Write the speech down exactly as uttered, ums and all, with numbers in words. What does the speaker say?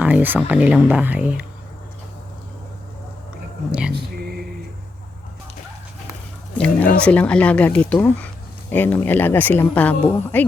Ayos ang kanilang bahay. Yan. Yan, meron silang alaga dito. Ayan, may alaga silang pabo. Ay,